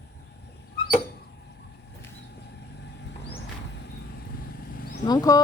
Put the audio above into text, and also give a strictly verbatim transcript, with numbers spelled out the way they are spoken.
มงค